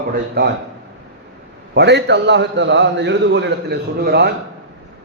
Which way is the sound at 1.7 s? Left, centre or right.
Right.